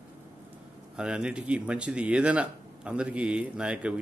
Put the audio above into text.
అది అన్నిటికీ మంచిది. ఏదైనా అందరికీ నా యొక్క.